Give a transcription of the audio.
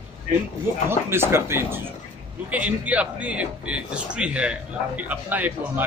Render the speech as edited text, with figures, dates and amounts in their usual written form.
वो बहुत मिस करते हैं इन चीज़ों को, क्योंकि इनकी अपनी एक हिस्ट्री है, उनकी अपना एक वो हमारे।